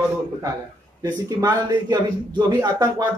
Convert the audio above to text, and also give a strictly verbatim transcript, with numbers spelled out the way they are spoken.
होता है। जैसे कि मान लीजिए कि अभी जो भी आतंकवाद।